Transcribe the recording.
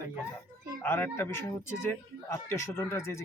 কথা। আর একটা বিষয় হচ্ছে যে আত্মীয় স্বজনরা যে।